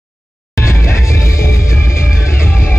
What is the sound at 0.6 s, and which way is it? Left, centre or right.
Music, left.